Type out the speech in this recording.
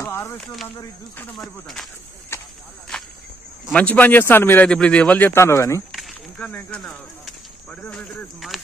మంచి పని చేస్తాను మీరైతే. ఇప్పుడు ఇది ఎవరు చేస్తాను కానీ. ఇంకా.